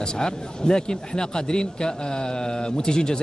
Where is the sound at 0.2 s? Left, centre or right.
Left.